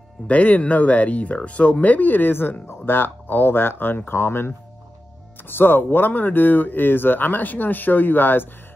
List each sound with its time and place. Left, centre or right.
0.3 s speech: left